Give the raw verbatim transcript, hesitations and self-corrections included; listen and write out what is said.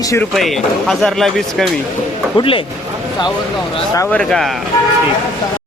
ऐंशी रुपये, हजारला वीस कमी. कुठले? सावरगाव. ठीक.